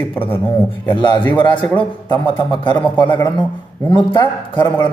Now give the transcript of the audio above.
ಪ್ರದನು. ಎಲ್ಲ ಜೀವರಾಶಿಗಳು ತಮ್ಮ ತಮ್ಮ ಕರ್ಮ ಫಲಗಳನ್ನು ಉಣ್ಣುತ್ತಾ ಕರ್ಮಗಳನ್ನು.